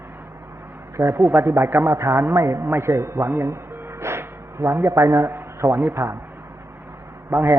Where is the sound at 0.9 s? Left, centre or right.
Right.